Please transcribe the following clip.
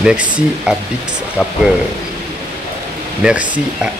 Merci à Bix Rappeur. Merci à